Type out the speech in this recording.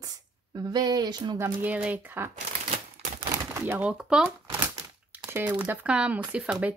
ויש לנו גם ירק הירוק פה, שהוא דווקא מוסיף הרבה.